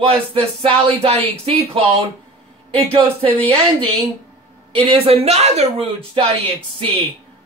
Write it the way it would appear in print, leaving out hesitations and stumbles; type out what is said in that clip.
Was the Sally.exe clone. It goes to the ending. It is another Rouge.exe.